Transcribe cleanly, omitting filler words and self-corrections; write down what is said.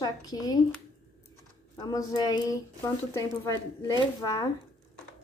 Aqui. Vamos ver aí quanto tempo vai levar.